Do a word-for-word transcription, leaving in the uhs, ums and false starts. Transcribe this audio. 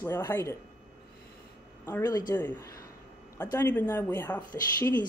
I hate it. I really do. I don't even know where half the shit is.